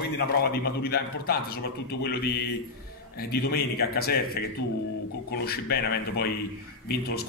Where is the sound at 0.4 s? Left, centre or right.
Left.